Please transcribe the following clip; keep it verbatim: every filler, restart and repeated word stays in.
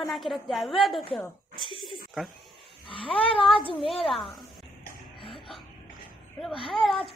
बना के रख दिया है, वे देखो। है राज मेरा, मतलब है राज।